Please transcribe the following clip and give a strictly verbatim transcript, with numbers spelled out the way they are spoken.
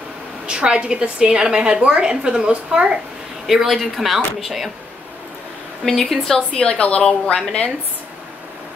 Tried to get the stain out of my headboard, and for the most part, it really did come out. Let me show you. I mean, you can still see like a little remnants.